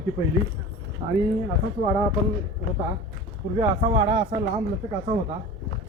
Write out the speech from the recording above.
ती पहिली आणि असाच वाडा आपण होता पूर्वी. असा वाडा असा लांब लचक असा होता.